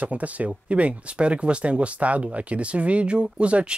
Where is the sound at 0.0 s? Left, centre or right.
Right.